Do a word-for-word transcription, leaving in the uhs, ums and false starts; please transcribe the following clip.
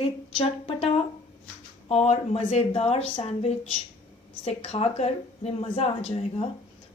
चटपटा और मज़ेदार सैंडविच से खाकर उन्हें मज़ा आ जाएगा।